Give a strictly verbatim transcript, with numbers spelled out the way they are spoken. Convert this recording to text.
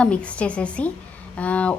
Mix చేసేసి.